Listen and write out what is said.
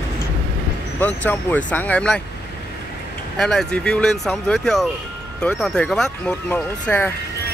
Vâng, trong buổi sáng ngày hôm nay em lại review lên sóng giới thiệu tới toàn thể các bác một mẫu xe.